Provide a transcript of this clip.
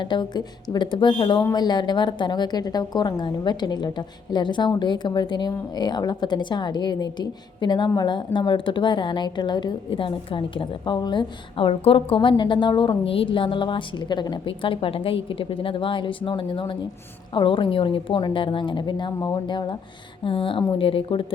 അവൾക്ക് ഇവിടുത്തെ ബഹളവും എല്ലാവരുടെയും വർത്തമാനമൊക്കെ കേട്ടിട്ട് അവൾക്ക് ഉറങ്ങാനും പറ്റണില്ല കേട്ടോ. എല്ലാവരുടെയും സൗണ്ട് കേൾക്കുമ്പോഴത്തേനും അവളപ്പം തന്നെ ചാടി എഴുന്നേറ്റ് പിന്നെ നമ്മളെ അടുത്തോട്ട് വരാനായിട്ടുള്ള ഒരു ഇതാണ് കാണിക്കുന്നത്. അപ്പോൾ അവൾക്ക് ഉറക്കം വന്നിട്ടുണ്ടെന്ന് അവൾ ഉറങ്ങിയില്ല എന്നുള്ള വാശിയിൽ കിടക്കണേ. അപ്പോൾ ഈ കളിപ്പാട്ടം കയ്യിൽ കിട്ടിയപ്പോഴത്തേനും അത് വായിൽ വെച്ച് നുണഞ്ഞ് നുണഞ്ഞ് അവൾ ഉറങ്ങി ഉറങ്ങി പോകണുണ്ടായിരുന്നു. അങ്ങനെ പിന്നെ അമ്മ കൊണ്ട് അവളെ അമ്മൂന്റെ കയ്യിൽ കൊടുത്ത്.